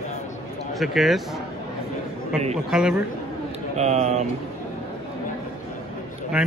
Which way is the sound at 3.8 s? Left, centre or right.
Right.